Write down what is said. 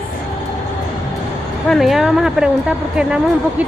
Bueno, ya vamos a preguntar porque andamos un poquito.